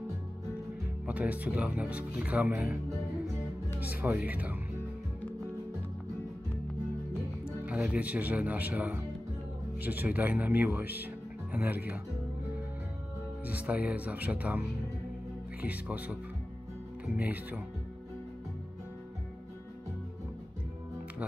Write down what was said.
Bo to jest cudowne, bo spotykamy swoich tam. Ale wiecie, że nasza życiodajna miłość, energia zostaje zawsze tam w jakiś sposób, w tym miejscu.